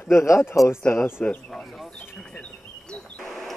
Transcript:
Eine Rathausterrasse.